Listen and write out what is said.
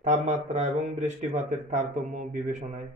তাপমাত্রা এবং বৃষ্টিপাতের তারতম্য বিবেচনায়।